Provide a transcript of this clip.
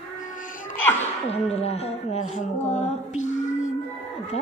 Alhamdulillah, yarhamukallah. Apa?